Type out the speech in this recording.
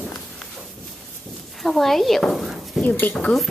How are you? You big goofy.